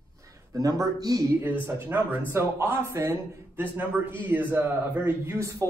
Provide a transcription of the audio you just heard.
The number e is such a number. And so often this number e is a very useful